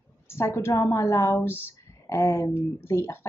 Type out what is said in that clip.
Psychodrama allows the